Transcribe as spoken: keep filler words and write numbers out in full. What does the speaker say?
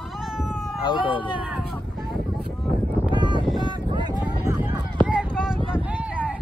Out हो गया।